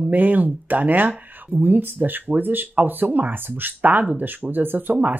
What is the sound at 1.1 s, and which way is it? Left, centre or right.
Speech, right.